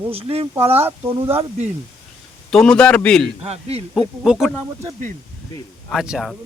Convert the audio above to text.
মুসলিম পাড়া তনুদার বিল। তনুদার বিল। হ্যাঁ, বিল। পুকুর নাম হচ্ছে বিল। আচ্ছা।